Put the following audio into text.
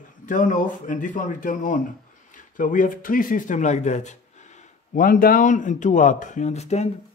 Turn off, and this one will turn on. So we have three systems like that. One down and two up, you understand?